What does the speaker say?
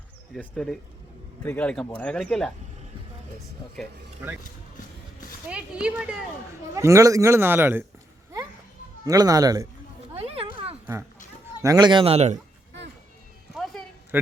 Just ഒരു cricket കളിക്കാൻ പോകണം. കളിക്കല്ല? ഓക്കെ. നിങ്ങൾ നാലാള്, നിങ്ങൾ നാലാള്. ആ, ഞങ്ങളിങ്ങനെ നാലാള്.